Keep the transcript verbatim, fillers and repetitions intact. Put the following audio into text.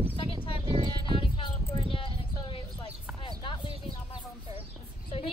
Second time they ran out in California, and Accelerate was like, I am not losing on my home turf. So he